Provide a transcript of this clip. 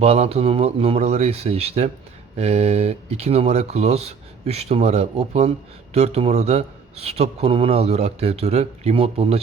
Bağlantı numaraları ise işte 2 numara close, 3 numara open, 4 numarada stop konumunu alıyor aktüatörü. Remote moduna.